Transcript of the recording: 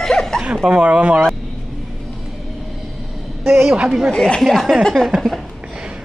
One more, one more. Hey, yo, happy birthday.